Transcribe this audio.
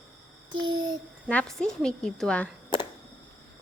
7 นับสิมีกี่ตัว